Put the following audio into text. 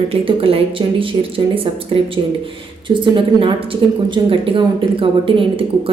నట్లయితే ఒక లైక్ చేయండి, షేర్ చేయండి, సబ్స్క్రైబ్ చేయండి. చూస్తున్నాక నాటు చికెన్ కొంచెం గట్టిగా ఉంటుంది కాబట్టి నేనైతే కుక్కర్.